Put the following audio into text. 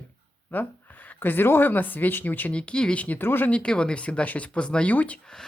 Да? Козіроги в нас вічні ученики, вічні труженики, вони завжди щось познають.